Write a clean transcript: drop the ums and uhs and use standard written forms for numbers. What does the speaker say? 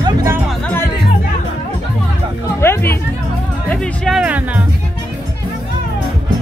No be that one, na like this. Baby, baby, share am now.